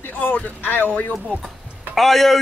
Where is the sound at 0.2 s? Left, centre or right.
Left.